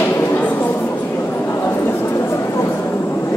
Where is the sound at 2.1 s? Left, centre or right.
Left.